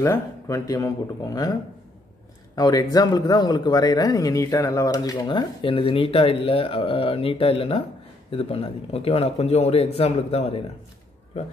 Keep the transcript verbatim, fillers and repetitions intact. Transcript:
இல்லை twenty MM போட்டுக்கோங்க. நான் ஒரு எக்ஸாம்பிளுக்கு தான் உங்களுக்கு வரைகிறேன், நீங்கள் நீட்டாக நல்லா வரைஞ்சிக்கோங்க. என்னது நீட்டாக இல்லை, நீட்டாக இல்லைன்னா இது பண்ணாதீங்க. ஓகேவா? நான் கொஞ்சம் ஒரு எக்ஸாம்பிளுக்கு தான் வரைகிறேன். ஓகேவா?